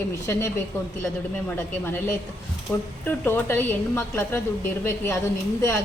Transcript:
ಮಿಷನ್ನೇ ಬೇಕು ಅಂತಿಲ್ಲ ದುಡಿಮೆ ಮಾಡೋಕ್ಕೆ. ಮನೇಲೇ ಇತ್ತು. ಒಟ್ಟು ಟೋಟಲಿ ಹೆಣ್ಮಕ್ಳ ಹತ್ರ ದುಡ್ಡು ಇರ್ಬೇಕು ರೀ. ಅದು ನಿಮ್ಮದೇ.